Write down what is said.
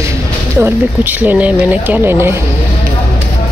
और भी कुछ लेना है मैंने, क्या लेना है?